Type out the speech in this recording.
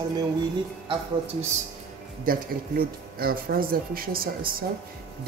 We need apparatus that include Franz diffusion cell itself.